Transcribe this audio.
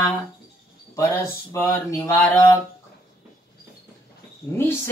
પરસ્પર નિવારક.